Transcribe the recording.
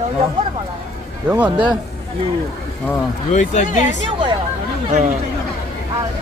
영어 안 돼? You eat like this?